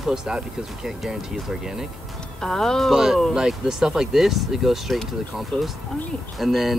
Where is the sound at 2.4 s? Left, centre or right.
Centre.